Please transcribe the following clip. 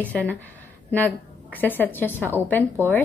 So, nagsaset siya sa open pores.